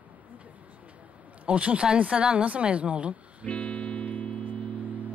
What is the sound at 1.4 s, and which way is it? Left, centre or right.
Speech, right.